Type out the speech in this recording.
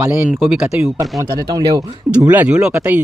वाले हैं, इनको भी कतई ऊपर पहुंचा देता हूँ। ले झूला झूलो कतई।